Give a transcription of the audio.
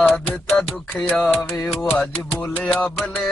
دتا دکھ آوے، اوہ اج بولیا بلے۔